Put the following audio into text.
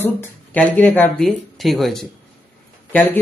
ওষুধ calcarea carb দিয়ে ঠিক হয়েছে।